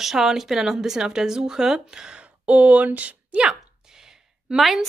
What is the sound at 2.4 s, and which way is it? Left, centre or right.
Speech, right.